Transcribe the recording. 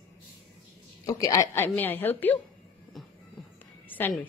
Okay, may I help you? Sandwich.